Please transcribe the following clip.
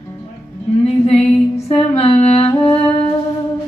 And he thinks that my love.